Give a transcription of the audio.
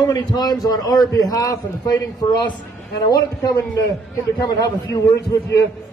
Many times on our behalf and fighting for us, and I wanted to come and him to come and have a few words with you.